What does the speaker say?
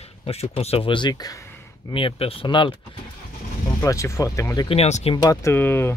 Nu știu cum să vă zic, mie personal îmi place foarte mult. De când i-am schimbat